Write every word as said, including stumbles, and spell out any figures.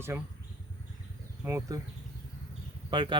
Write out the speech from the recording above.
മൂത്ത് പഴുക്കാൻ.